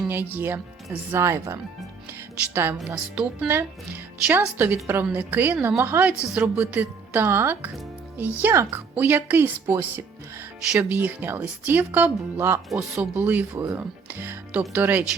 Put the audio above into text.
Є зайвим. Читаємо наступне. Часто відправники намагаються зробити так, як, у який спосіб, щоб їхня листівка була особливою. Тобто речення.